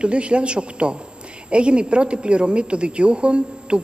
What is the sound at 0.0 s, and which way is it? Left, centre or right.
A woman's voice, right.